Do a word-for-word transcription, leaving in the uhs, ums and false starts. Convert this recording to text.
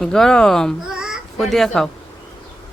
গরম, ফু দিয়া খাও।